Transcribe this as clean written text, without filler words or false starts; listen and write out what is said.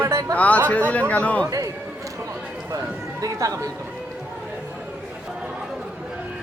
ছেড়ে দিলেন কেন? দেখি তাকাবে।